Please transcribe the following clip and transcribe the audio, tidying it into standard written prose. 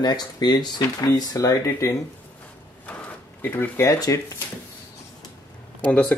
Next page, simply slide it in. It will catch it. On the